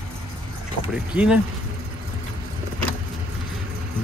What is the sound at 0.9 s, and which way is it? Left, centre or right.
Speech, centre.